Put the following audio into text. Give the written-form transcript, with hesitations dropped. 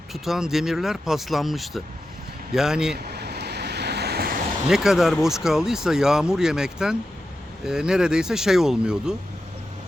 Tutan demirler paslanmıştı. Yani ne kadar boş kaldıysa yağmur yemekten neredeyse şey olmuyordu.